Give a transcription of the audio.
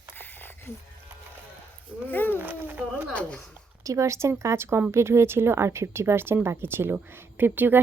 50% কাজ কমপ্লিট হয়েছিল আর 50% বাকি ছিল। 50।